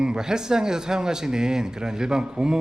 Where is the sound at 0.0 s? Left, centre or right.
Centre.